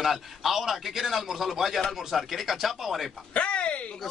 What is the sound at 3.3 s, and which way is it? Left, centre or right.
Speech, left.